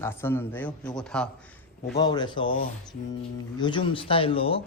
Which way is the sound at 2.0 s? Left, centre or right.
Centre.